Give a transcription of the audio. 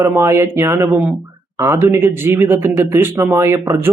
ജ്ഞാനവും ആധുനിക ജീവിതത്തിന്റെ തീക്ഷ്ണമായ.